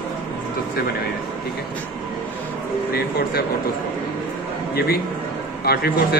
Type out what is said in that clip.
मदद से बने हुए हैं, ठीक है। ब्रेन फोर्सेप और दो ये भी आर्टरी फोर्सेप।